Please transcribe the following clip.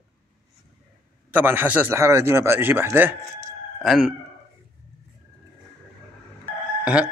طبعا حساس الحرارة ديما يجيب حذاه عن.